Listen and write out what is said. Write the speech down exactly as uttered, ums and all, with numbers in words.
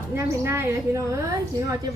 ยามเห็นหน้าอีกแล้วพี่น้องเอ้ยพี่น้องเจ็บ